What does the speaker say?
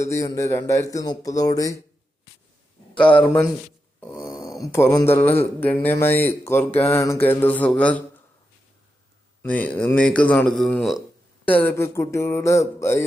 പദ്ധതിയുണ്ട്. 2030ഓടെ കാർബൺ പുറന്തള്ളൽ ഗണ്യമായി കുറയ്ക്കാനാണ് കേന്ദ്ര സർക്കാർ നീക്കം നടത്തുന്നത്. കുട്ടികളുടെ.